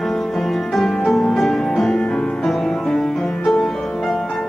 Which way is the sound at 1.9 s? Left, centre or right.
Left.